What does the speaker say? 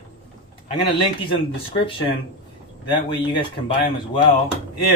I'm gonna link these in the description. That way you guys can buy them as well.